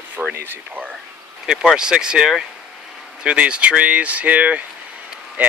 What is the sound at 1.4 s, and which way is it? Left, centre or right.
Speech, centre.